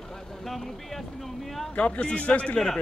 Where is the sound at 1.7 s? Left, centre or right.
Left.